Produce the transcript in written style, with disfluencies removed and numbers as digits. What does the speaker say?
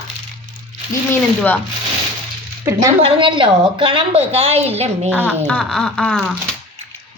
ഈ മീൻ എന്തുവാ? ഞാൻ പറഞ്ഞല്ലോ, കണമ്പ് കായില്ല മീൻ. ആ ആ ആ ആ.